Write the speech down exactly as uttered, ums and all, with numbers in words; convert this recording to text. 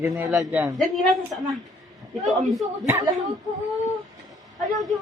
Janela dyan. Diyan nila sa na. Ito ang Ay, suot ko. Ano, di.